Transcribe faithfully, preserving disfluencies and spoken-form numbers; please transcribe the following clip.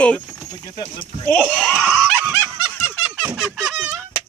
Lip, get that lip grip. Oh!